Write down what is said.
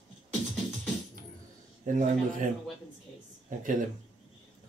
In line with him and kill him.